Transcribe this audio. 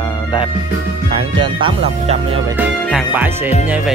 đẹp, khoảng trên 85% nha quý vị. Hàng bãi xịn nha quý vị.